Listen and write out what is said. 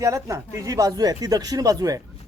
आलात ना, ती जी बाजू आहे ती दक्षिण बाजू आहे.